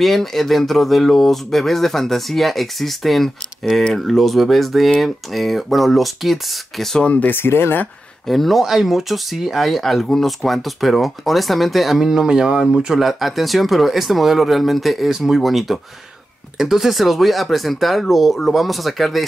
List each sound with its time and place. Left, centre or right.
0.0 s speech: centre
7.1 s speech: left
7.3 s speech: left
8.3 s speech: centre